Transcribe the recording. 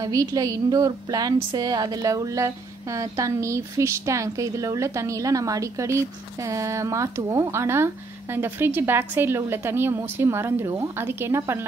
வீட்டில் indoor plants, அதில் உள்ள தண்ணி, ஃபிஷ் டேங்க்கு, இதில் உள்ள தண்ணியெல்லாம் நம்ம அடிக்கடி மாற்றுவோம். ஆனால் இந்த ஃப்ரிட்ஜ் பேக் சைடில் உள்ள தண்ணியை மோஸ்ட்லி மறந்துடுவோம். அதுக்கு என்ன பண்ணலாம்?